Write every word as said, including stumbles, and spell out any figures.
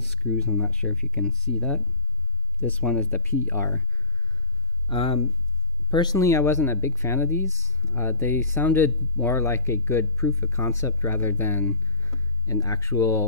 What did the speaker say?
Screws. I'm not sure if you can see that. This one is the P R. Um, personally, I wasn't a big fan of these. Uh, they sounded more like a good proof of concept rather than an actual